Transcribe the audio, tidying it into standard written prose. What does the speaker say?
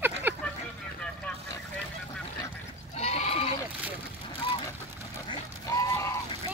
In 15 minutes.